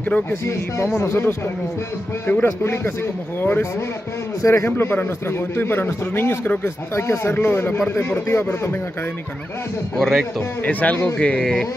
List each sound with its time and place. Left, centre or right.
0.3 s speech: left
2.4 s speech: left
4.4 s speech: left
9.9 s a man's voice: centre
10.6 s speech: left